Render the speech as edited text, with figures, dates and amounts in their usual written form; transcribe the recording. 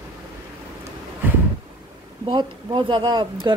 बहुत बहुत ज़्यादा गर्म।